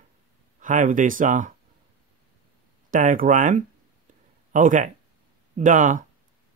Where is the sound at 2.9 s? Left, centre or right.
Right.